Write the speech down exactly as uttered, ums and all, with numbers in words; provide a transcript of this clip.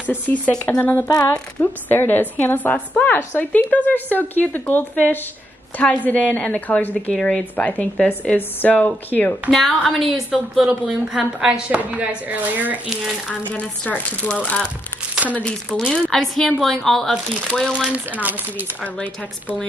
The seasick, and then on the back, oops, there it is, Hannah's Last Splash. So I think those are so cute. The goldfish ties it in and the colors of the Gatorades, but I think this is so cute. Now I'm gonna use the little balloon pump I showed you guys earlier, and I'm gonna start to blow up some of these balloons. I was hand blowing all of the foil ones, and obviously these are latex balloons.